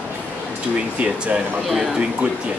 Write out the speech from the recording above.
Doing theatre and about doing good theatre.